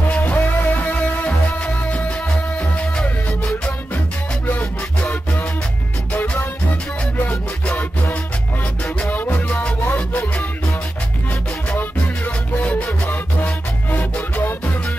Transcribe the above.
Ay, baila mi cumbia muchacha, baila mi cumbia muchacha, ay que la baila Bartolina, y tú estás pidiendo lata, a bailar mi.